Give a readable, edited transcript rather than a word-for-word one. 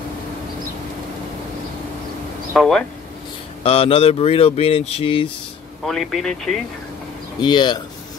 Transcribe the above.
Oh, what? Another burrito, bean and cheese. Only bean and cheese? Yes.